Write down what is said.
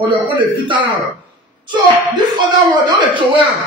Or they come dey filter am. So this other one, they don dey throway am.